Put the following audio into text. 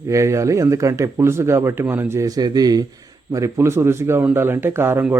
వేయాలి. ఎందుకంటే పులుసు కాబట్టి మనం చేసేది, మరి పులుసు రుచిగా ఉండాలంటే కారం కూడా.